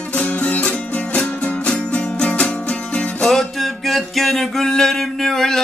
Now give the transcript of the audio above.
Оьтюп гетген гюнлеримни